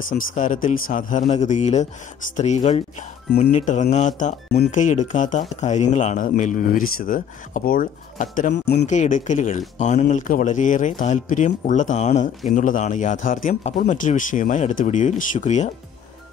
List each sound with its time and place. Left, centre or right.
0.1 s speech: left
8.5 s speech: left
8.8 s speech: left